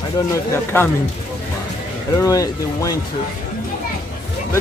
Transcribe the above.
I don't know if they're coming. I don't know where they went to.